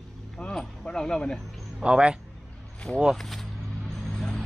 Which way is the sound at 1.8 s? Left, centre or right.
Centre.